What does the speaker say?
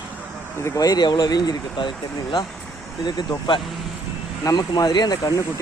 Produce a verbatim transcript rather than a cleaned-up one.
இதுக்கு வயிறு எவ்வளோ வீங்கி இருக்கு பாரு, தெரியுங்களா? இதுக்கு தொப்பை நமக்கு மாதிரி அந்த கண்ணுக்குட்டி.